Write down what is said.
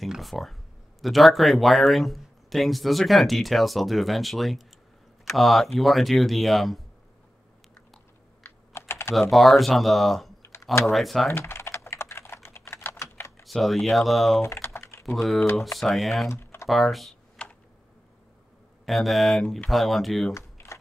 Before. The dark gray wiring things, those are kind of details they'll do eventually. You want to do the bars on the right side. So the yellow, blue, cyan bars. And then you probably want to do